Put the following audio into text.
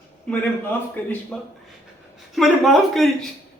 મને માફ કરીશ માં, મને માફ કરીશ.